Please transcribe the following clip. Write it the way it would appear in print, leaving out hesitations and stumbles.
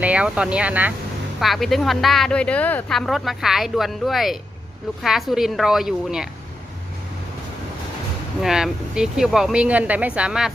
แล้วตอนเนี้ยนะ ฝากไปถึงฮอนด้าด้วยเด้อทำรถมาขายด่วนด้วย ลูกค้าสุรินทร์รออยู่เนี่ย ดีคิวบอกมีเงินแต่ไม่สามารถ